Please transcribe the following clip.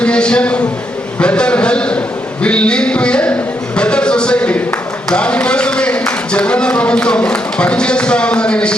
Education, better health will lead to a better society. దానికోసమే జగనన్న ప్రభుత్వం పనిచేస్తా ఉందనే విషయం.